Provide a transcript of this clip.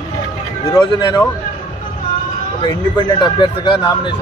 ఈరోజు నేను ఒక ఇండిపెండెంట్ అభ్యర్థిగా నామినేషన్.